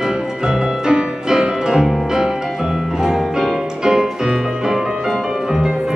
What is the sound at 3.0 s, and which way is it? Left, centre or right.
Music, centre.